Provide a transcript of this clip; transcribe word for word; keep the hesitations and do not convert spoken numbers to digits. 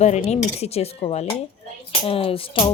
కొబ్బరిని మిక్సీ చేసుకోవాలి. స్టవ్.